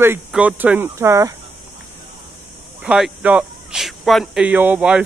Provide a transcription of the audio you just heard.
Really good into paint the 20 euro.